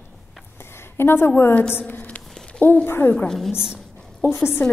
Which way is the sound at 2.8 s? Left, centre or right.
Left.